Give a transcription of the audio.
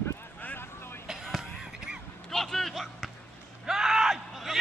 Skoczyć!